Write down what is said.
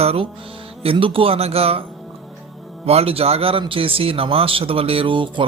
ఎందుకు అనగా వాళ్ళు జాగారం చేసి నమాజ్ చదవలేరు,